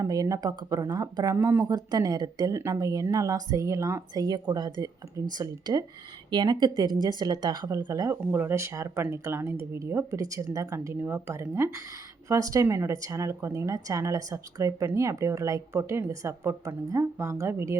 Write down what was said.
நம்ம என்ன பார்க்க போகிறோன்னா, பிரம்ம முகூர்த்த நேரத்தில் நம்ம என்னெல்லாம் செய்யலாம், செய்யக்கூடாது அப்படின்னு சொல்லிட்டு எனக்கு தெரிஞ்ச சில தகவல்களை உங்களோட ஷேர் பண்ணிக்கலான்னு. இந்த வீடியோ பிடிச்சிருந்தால் கண்டினியூவாக பாருங்கள். ஃபர்ஸ்ட் டைம் என்னோடய சேனலுக்கு வந்தீங்கன்னா சேனலை சப்ஸ்கிரைப் பண்ணி அப்படியே ஒரு லைக் போட்டு எனக்கு சப்போர்ட் பண்ணுங்கள். வாங்க வீடியோ.